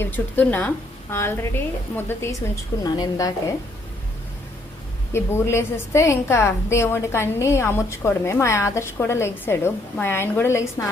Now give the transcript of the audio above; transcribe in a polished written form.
ఇవి చుట్టుతున్నా, ఆల్రెడీ ముద్ద తీసి ఉంచుకున్నాను ఇందాకే. ఈ బూరెలు వేసేస్తే ఇంకా దేవుడికి అన్నీ అమర్చుకోవడమే. మా ఆదర్శ్ కూడా లెగిసాడు, మా ఆయన కూడా లెగిసి.